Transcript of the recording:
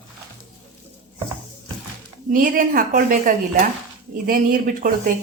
ನೀರೇನು ಹಾಕ್ಕೊಳ್ಬೇಕಾಗಿಲ್ಲ, ಇದೇ ನೀರು ಬಿಟ್ಕೊಳ್ಳುತ್ತೆ.